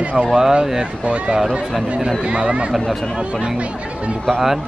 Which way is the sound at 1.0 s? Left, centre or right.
Right.